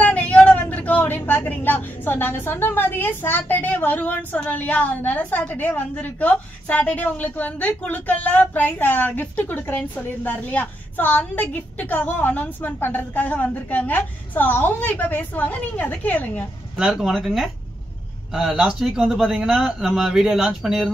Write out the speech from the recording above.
நெய்யோட வந்திருக்கோம் அப்படின்னு பாக்குறீங்களா? சோ நாங்க சொன்ன மாதிரியே சாட்டர்டே வருவோம்னு சொன்னோம் இல்லையா, அதனால சாட்டர்டே வந்திருக்கோம். சாட்டர்டே உங்களுக்கு வந்து குழுக்கள்ல பிரைஸ் கிஃப்ட் கொடுக்குறேன்னு சொல்லியிருந்தார் இல்லையா? சோ அந்த கிஃப்ட்டுக்காகவும் அனௌன்ஸ்மெண்ட் பண்றதுக்காக வந்திருக்காங்க. சோ அவங்க இப்ப பேசுவாங்க, நீங்க அதை கேளுங்க. எல்லாருக்கும் வணக்கங்க. லாஸ்ட் வீக் வந்து பாத்தீங்கன்னா நம்ம வீடியோ லான்ச் பண்ணியிருந்தோம்.